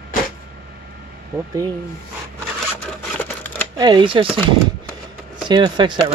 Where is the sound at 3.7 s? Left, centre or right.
Centre.